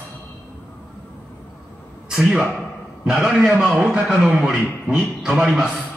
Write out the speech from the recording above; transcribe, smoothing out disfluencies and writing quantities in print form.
次は流山おおたかの森に停まります。